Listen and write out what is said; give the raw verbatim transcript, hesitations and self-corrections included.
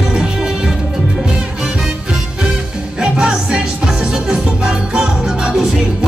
E passa e spassa sotto sto balcone, ma tu sei.